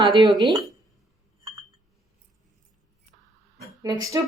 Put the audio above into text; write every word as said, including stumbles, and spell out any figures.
Adiyogi. Next.